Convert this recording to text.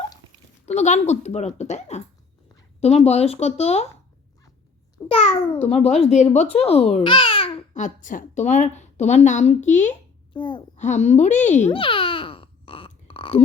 তুমি গান করতে পারো একটা, তাই না? তোমার বয়স কত? তোমার বয়স 1.5 বছর। আচ্ছা, তোমার নাম কি? হাম্বুড়ি। তুমি।